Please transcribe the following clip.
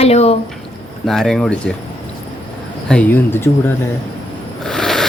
Hello. നാരങ്ങ കുടിച്ച്. അയ്യോ, എന്ത് ചൂടല്ലേ.